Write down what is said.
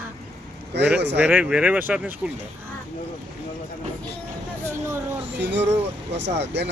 વેરે વસાહતની school ને? શિનોર વસાહત 2.